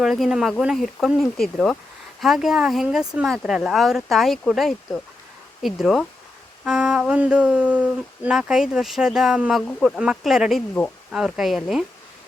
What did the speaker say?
ಒಳಗಿನ ಮಗುನ ಹಿಡ್ಕೊಂಡು ನಿಂತಿದ್ದರು. ಹಾಗೆ ಆ ಹೆಂಗಸು ಮಾತ್ರ ಅಲ್ಲ, ಅವರ ತಾಯಿ ಕೂಡ ಇದ್ದರು. ಒಂದು 4-5 ವರ್ಷದ ಮಗು ಕೂಡ, ಮಕ್ಕಳೆರಡು ಇದ್ವು ಅವ್ರ ಕೈಯಲ್ಲಿ.